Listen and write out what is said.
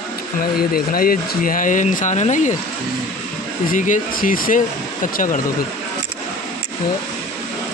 हमें ये देखना, ये यहाँ ये निशान है ना, ये इसी के शीश से कच्चा कर दो फिर। तो।